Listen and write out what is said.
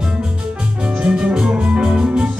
Junto com.